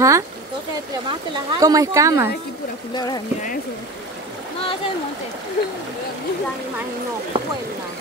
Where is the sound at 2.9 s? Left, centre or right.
Centre.